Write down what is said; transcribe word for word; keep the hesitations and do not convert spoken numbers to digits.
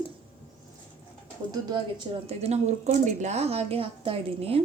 ಉದ್ದುದ್ದವಾಗಿ ಹೆಚ್ಚಿರುವಂಥ ಇದನ್ನು ಹುರ್ಕೊಂಡಿಲ್ಲ, ಹಾಗೆ ಹಾಕ್ತಾ ಇದ್ದೀನಿ.